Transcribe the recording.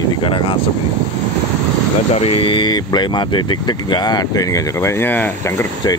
Di Karangasem ini. Kita cari Blay Made dik-dik nggak ada ini guys. Kayaknya jam kerja ini.